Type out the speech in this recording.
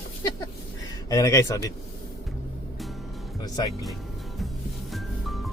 Ayan na guys, oh, recycling.